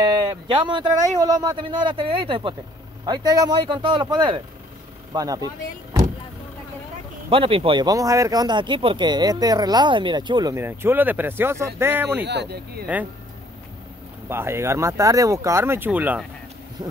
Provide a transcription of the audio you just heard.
Ya vamos a entrar ahí o lo vamos a terminar este videito, hipote. Ahí te llegamos ahí con todos los poderes. Bueno, Pimpollo, vamos a ver qué onda aquí porque este relajo es, mira, chulo, miren, chulo de precioso, de bonito. ¿Eh? Vas a llegar más tarde a buscarme, chula.